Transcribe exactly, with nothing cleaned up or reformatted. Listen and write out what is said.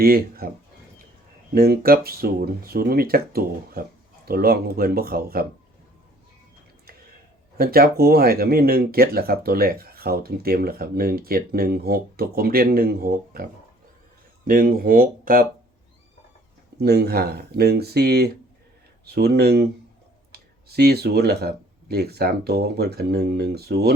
ครับ หนึ่งกับศูนย์ศูนย์ไม่มีจักตัวครับ ตัวร่องของเพิ่นบ่เขาครับ เพิ่นจับคู่ให้ก็มีหนึ่งเจ็ดแหละครับ ตัวแรกเข้าเต็มๆแล้วครับหนึ่งเจ็ดหนึ่งหกตัวกลมเด่นหนึ่งหกครับ หนึ่งหกกับ หนึ่งห้าหนึ่งสี่ ศูนย์หนึ่ง สี่ศูนย์แหละครับเลขสามตัวของเพิ่นก็หนึ่งหนึ่งศูนย์